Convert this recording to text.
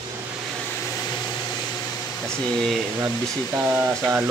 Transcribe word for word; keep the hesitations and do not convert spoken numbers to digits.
Kasi magbisita sa